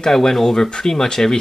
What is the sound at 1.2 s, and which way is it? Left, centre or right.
Speech, left.